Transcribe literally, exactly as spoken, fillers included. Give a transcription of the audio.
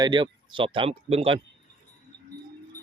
เดี๋ยวสอบถามเบิ่งก่อน.